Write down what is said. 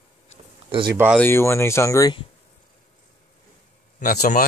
Does he bother you when he's hungry? Not so much?